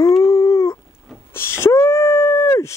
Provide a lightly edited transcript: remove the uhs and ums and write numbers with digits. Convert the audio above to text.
Sheesh!